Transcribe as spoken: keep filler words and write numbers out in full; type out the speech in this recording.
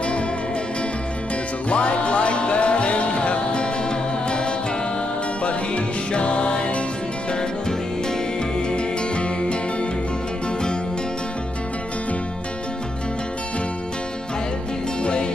There's a light like that in heaven, but he shines eternally. Have you